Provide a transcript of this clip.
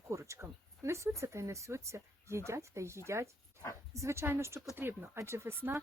Курочкам. Несуться та й несуться, їдять та й їдять. Звичайно, що потрібно, адже весна.